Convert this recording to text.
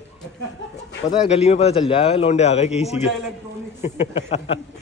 पता है गली में पता चल जाएगा लौंडे आ गए किसी के।